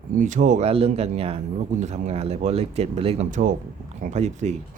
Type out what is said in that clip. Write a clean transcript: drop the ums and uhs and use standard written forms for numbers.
มีโชคและเรื่องการงานไม่ว่าคุณจะทำงานอะไรเพราะเลข7เป็นเลขนำโชคของไพ่14